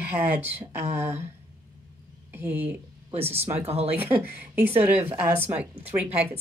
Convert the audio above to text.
He was a smokeaholic. He sort of smoked 3 packets